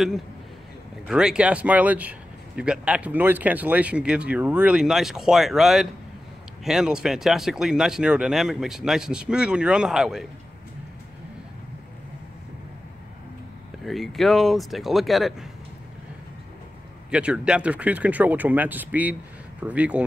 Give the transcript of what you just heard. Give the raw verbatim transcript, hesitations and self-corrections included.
Great gas mileage. You've got active noise cancellation, gives you a really nice quiet ride. Handles fantastically, nice and aerodynamic, makes it nice and smooth when you're on the highway. There you go. Let's take a look at it. You got your adaptive cruise control, which will match the speed for vehicle.